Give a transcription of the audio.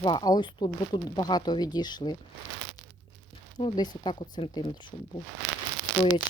А ось тут, бо тут багато відійшли. Ну, десь отак от сантиметр, щоб був. Стоячи.